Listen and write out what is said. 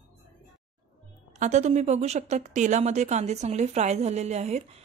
आता तुम्ही बघू शकता तेलामध्ये कांदे चांगले फ्राय झालेले आहेत.